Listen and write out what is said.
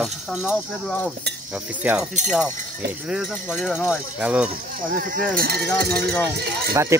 Canal Pedro Alves. Oficial. Oficial. Isso. Beleza? Valeu, é nóis. Falou. Valeu, seu Pedro. Obrigado, meu amigão. Bater.